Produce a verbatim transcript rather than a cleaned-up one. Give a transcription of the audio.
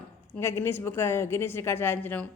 ఇంకా Guinness book Guinness record సాధించడం.